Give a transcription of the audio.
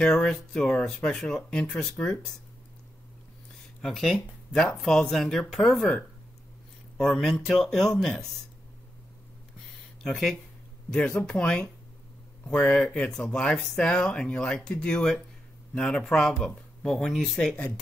Terrorists or special interest groups. Okay, that falls under pervert or mental illness. Okay, there's a point where it's a lifestyle and you like to do it, not a problem. But when you say